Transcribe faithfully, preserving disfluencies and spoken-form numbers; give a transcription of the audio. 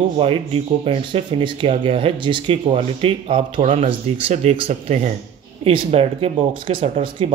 White डीको paint से finish किया गया है, जिसकी क्वालिटी आप थोड़ा नज़दीक से देख सकते हैं। इस बेड के बॉक्स के शटर्स की।